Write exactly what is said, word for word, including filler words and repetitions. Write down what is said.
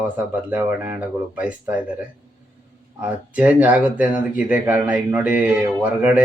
ಹೊಸ ಬದಲಾವಣೆಗಳು ಬಯಸ್ತಾ ಇದ್ದಾರೆ. ಚೇಂಜ್ ಆಗುತ್ತೆ ಅನ್ನೋದಕ್ಕೆ ಇದೇ ಕಾರಣ. ಈಗ ನೋಡಿ, ಹೊರ್ಗಡೆ.